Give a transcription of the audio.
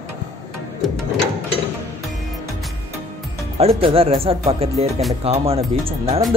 அடுத்ததாக ரெசார்ட் பக்கத்துலேயே இருக்க அந்த காமான பீச். நடந்து